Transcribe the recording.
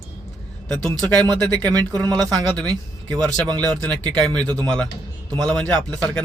तर तुमचं काय मत आहे ते कमेंट करून मला सांगा तुम्ही, की वर्षा बंगल्यावरती नक्की काय मिळतं तुम्हाला, तुम्हाला म्हणजे आपल्यासारख्या.